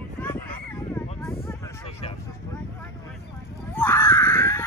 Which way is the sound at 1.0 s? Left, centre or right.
Centre.